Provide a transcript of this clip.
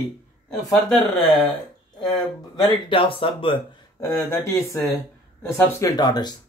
Further validity of sub, that is subsequent orders.